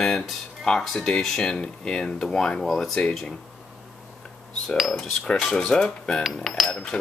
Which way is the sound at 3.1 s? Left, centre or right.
Centre.